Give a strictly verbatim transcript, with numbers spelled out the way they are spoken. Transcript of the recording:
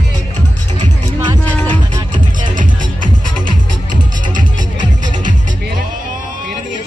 మార్చేస్తారు మన అట్లా పెట్టారు.